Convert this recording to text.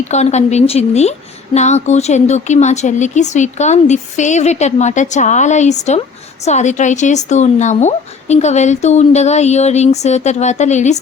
Corn కనిపించింది. నాకు, చందుకి, మా చెల్లికి sweet corn the favourite అనమాట, చాలా ఇష్టం. సో అది ట్రై చేస్తూ ఉన్నాము. ఇంకా వెళ్తూ ఉండగా ఇయర్ రింగ్స్, తర్వాత లేడీస్.